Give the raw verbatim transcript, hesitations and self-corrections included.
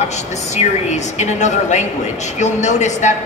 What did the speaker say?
Watch the series in another language, you'll notice that.